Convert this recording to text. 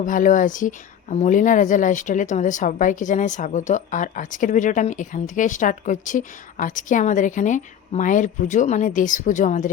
ভালো আছি। মলিনা রাজা লাইফস্টাইলে তোমাদের সবাইকে জানাই স্বাগত। আর আজকের ভিডিওটা আমি এখান থেকে স্টার্ট করছি। আজকে আমাদের এখানে মায়ের পুজো, মানে দেশ পুজো আমাদের।